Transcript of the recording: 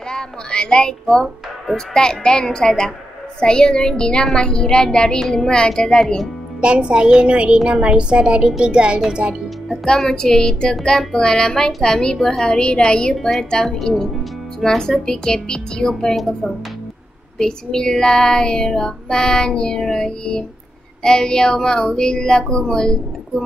Assalamualaikum Ustaz dan Ustazah. Saya Nurdina Mahira dari 5 Al-Jazari. Dan saya Nurdina Marisa dari 3 Al-Jazari. Akan menceritakan pengalaman kami berhari raya pada tahun ini semasa PKP 3.0. Bismillahirrahmanirrahim. Al-yawma uhilla lakum.